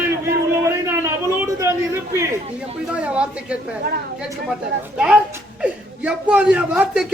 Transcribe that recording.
உயிர் உள்ளவரை நான் அவளோடு தான் இருப்பேன். நீ எப்படிதான் என் வார்த்தை கேட்ப? கேட்க மாட்டேன். எப்போது என் வார்த்தை?